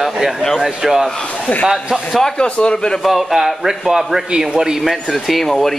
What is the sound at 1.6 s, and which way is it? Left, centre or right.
Speech, right.